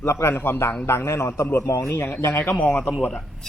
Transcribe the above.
รับประกันความดังดังแน่นอนตำรวจมองนี่ยังไงก็มองอะตำรวจอะ